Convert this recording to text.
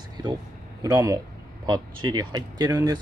けど、裏もバッチリ入ってるんです。